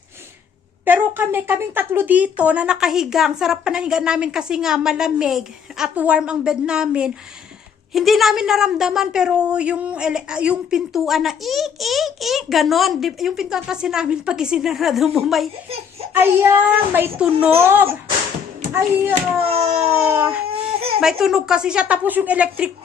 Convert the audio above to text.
Pero kaming tatlo dito na nakahiga, ang sarap pa ng higa namin kasi nga malamig at warm ang bed namin. Hindi namin naramdaman pero yung pintuan na ik, ik, ik, ganon. Yung pintuan kasi namin pag isinarado mo may, ayan, may tunog. Ayan. May tunog kasi siya. Tapos yung electric.